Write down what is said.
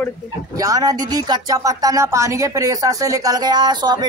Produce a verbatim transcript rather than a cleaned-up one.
क्या ना दीदी, कच्चा पत्ता ना पानी के प्रेशर से निकल गया है सौ।